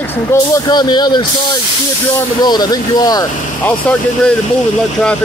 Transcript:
And go look on the other side, see if you're on the road. I think you are. I'll start getting ready to move and let traffic.